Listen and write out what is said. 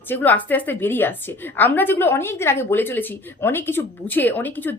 সেগুলো আস্তে আস্তে বেরিয়ে আসছে। আমরা যেগুলো অনেক দিন আগে বলে চলেছি, অনেক কিছু বুঝে, অনেক কিছু।